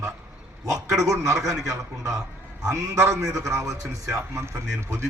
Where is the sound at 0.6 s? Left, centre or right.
Right.